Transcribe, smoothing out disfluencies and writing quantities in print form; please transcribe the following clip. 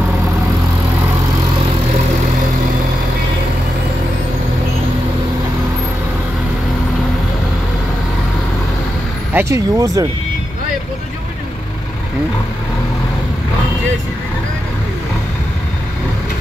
اَسہِ چھُ یوٗزٕڈ۔